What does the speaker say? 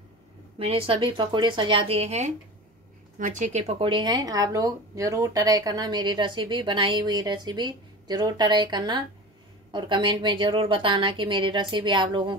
मैंने सभी पकौड़े सजा दिए हैं, मच्छी के पकौड़े हैं। आप लोग ज़रूर ट्राई करना, मेरी रेसिपी बनाई हुई रेसिपी ज़रूर ट्राई करना और कमेंट में ज़रूर बताना कि मेरी रेसिपी आप लोगों।